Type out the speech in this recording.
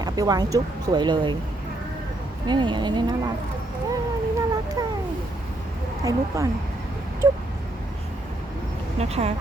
เอาไปวางจุ๊บสวยเลย นี่อะไรนี่น่ารักนี่น่ารักค่ะ ถ่ายรูปก่อน จุ๊บ นะคะ